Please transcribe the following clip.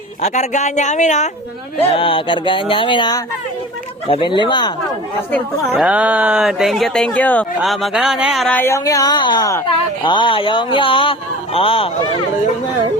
Kargaan niya amin, ah. Kargaan niya amin, ah. 15. Yan, thank you, thank you. Magano, eh, arayong ya, ah. Ayong ya, ah.